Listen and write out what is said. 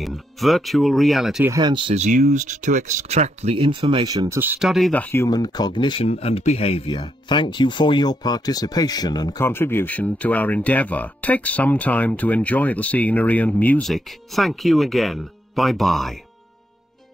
Virtual reality hence is used to extract the information to study the human cognition and behavior. Thank you for your participation and contribution to our endeavor. Take some time to enjoy the scenery and music. Thank you again. Bye bye.